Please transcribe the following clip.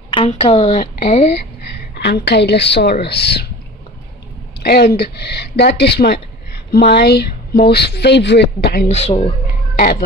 Ankylosaurus. And that is my most favorite dinosaur ever.